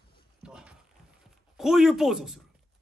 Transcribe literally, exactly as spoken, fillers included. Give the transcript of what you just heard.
とこういうポーズをする。